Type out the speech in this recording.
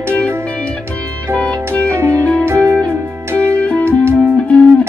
(no speech)